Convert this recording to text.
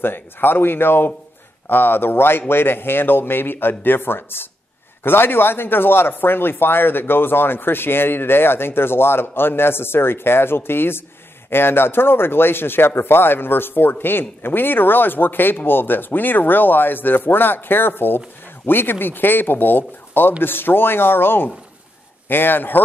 Things? How do we know the right way to handle maybe a difference? Because I think there's a lot of friendly fire that goes on in Christianity today. I think there's a lot of unnecessary casualties. And turn over to Galatians chapter 5 and verse 14. And we need to realize we're capable of this. We need to realize that if we're not careful, we can be capable of destroying our own and hurting.